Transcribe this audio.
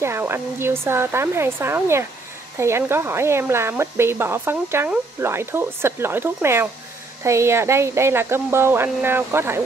Chào anh User 826 nha. Thì anh có hỏi em là mít bị bọ phấn trắng, loại thuốc xịt loại thuốc nào? Thì đây là combo anh có thể.